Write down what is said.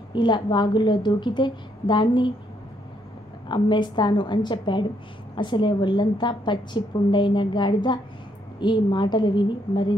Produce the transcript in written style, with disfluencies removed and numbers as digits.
ఇలా వాగులో దూకితే దాన్ని అమ్మేస్తాను అని చెప్పాడు. అసలే ఒళ్ళంతా పచ్చి పుండైన గాడిద ఈ మాటలు విని.